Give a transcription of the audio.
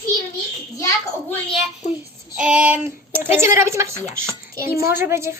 Filmik, jak ogólnie będziemy robić makijaż. Więc I może będzie.